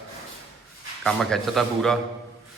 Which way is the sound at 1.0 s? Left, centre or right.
Centre.